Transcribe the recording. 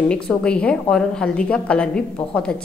Mix हो गई है और हल्दी का कलर भी बहुत अच्छा।